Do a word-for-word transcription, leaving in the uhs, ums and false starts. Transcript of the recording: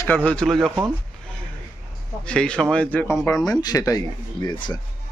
হয়েছিল যখন, সেই সময়ের যে কম্পার্টমেন্ট সেটাই দিয়েছে।